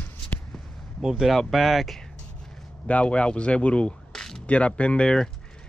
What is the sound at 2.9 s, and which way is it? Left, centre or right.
Speech, left.